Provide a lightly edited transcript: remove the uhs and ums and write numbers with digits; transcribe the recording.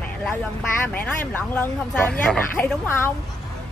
Mẹ lại gần ba mẹ nói em loạn lưng không sao em dám lại đúng không?